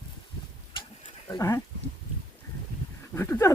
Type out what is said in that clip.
हाँ?